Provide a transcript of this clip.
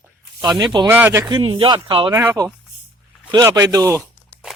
ตอนนี้ผมก็จะขึ้นยอดเขานะครับผม เพื่อไปดู